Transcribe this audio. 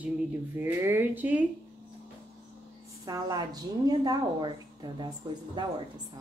De milho verde, saladinha da horta, das coisas da horta.